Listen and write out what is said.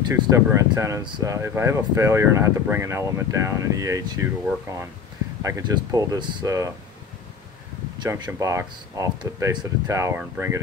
Two-stepper antennas. If I have a failure and I have to bring an element down, an EHU to work on, I can just pull this junction box off the base of the tower and bring it